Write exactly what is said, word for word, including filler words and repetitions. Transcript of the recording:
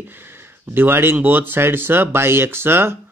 Dividing both sides by x.